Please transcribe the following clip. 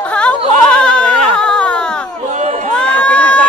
哇！哇！